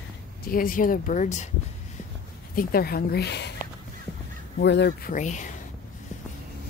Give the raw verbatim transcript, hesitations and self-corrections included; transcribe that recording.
Do you guys hear the birds? I think they're hungry. We're their prey.